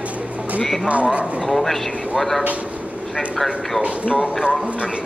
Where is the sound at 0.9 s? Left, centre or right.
Right.